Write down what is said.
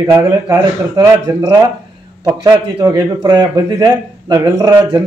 ಈಗಾಗಲೇ ಕಾರ್ಯಕರ್ತರ, ಜನರ ಪಕ್ಷಾತೀತವಾಗಿ ಅಭಿಪ್ರಾಯ ಬಂದಿದೆ. ನಾವೆಲ್ಲರ ಜನ.